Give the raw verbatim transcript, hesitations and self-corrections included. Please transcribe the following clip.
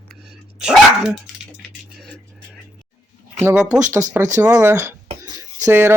Чудо. Нова пошта спрацювала цей раз.